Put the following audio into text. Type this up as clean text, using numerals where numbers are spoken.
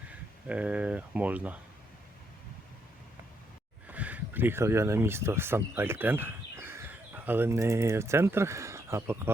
Можна. Приїхав я на місто Санкт-Пельтен, але не в центр, а поки.